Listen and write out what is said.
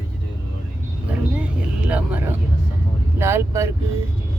பாருங்க, எல்லா மரம், லால் பார்க்கு.